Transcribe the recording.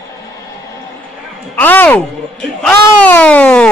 Oh! Oh!